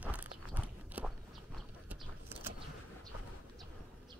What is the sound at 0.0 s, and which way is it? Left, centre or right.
Walk, centre.